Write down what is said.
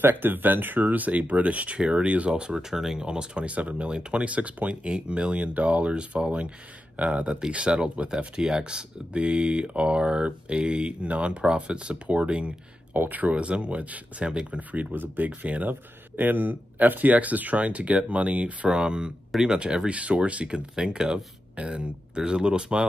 Effective Ventures, a British charity, is also returning almost $27 million, $26.8 million following that they settled with FTX. They are a nonprofit supporting altruism, which Sam Bankman-Fried was a big fan of. And FTX is trying to get money from pretty much every source you can think of. And there's a little smile.